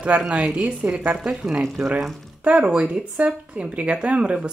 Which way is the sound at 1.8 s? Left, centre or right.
Right.